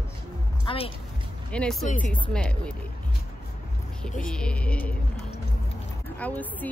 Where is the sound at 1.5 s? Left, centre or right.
Centre.